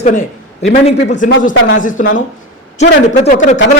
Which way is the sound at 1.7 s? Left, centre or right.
Left.